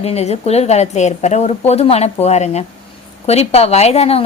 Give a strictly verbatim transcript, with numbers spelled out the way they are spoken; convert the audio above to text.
அப்படின்றது குளிர்காலத்தில் ஏற்படுற ஒரு பொதுவான புகாருங்க. குறிப்பாக வயதானவங்க.